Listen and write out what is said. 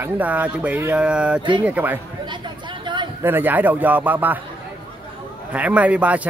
Chuẩn bị chiến nha các bạn. Đây là giải đầu giò 33 hẻm 23.